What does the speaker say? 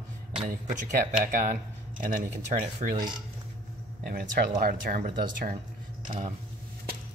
And then you can put your cap back on, and then you can turn it freely. I mean, it's a little hard to turn, but it does turn.